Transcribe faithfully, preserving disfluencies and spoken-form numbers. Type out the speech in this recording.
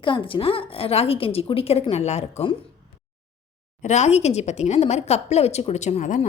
இருந்துச்சுன்னா ராகி கஞ்சி குடிக்கிறதுக்கு நல்லாயிருக்கும். ராகி கஞ்சி பார்த்திங்கன்னா இந்த மாதிரி கப்பில் வச்சு குடித்தோம்னா தான்.